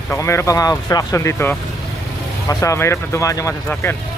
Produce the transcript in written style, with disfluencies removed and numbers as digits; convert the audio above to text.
So kung meron pang obstruction dito, mas mahirap na dumaan yung mga sasakyan.